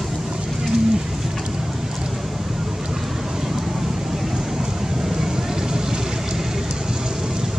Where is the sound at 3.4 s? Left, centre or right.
Centre.